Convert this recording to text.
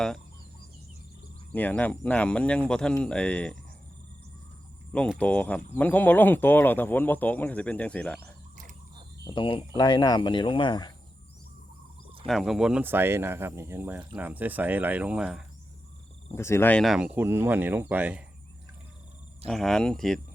เนี่ยน้ำมันยังบ่ทันไอ้ ลงโตครับ มันคงบ่ลงโตหรอกแต่ฝนบ่ตกมันก็สิเป็นจังซี่ล่ะ ต้องไล่น้ำอันนี้ลงมา น้ำข้างบนมันใสนะครับ นี่เห็นไหมน้ำใสๆไหลลงมา มันก็สิไล่น้ำขุ่นม้วนนี่ลงไป อาหารที่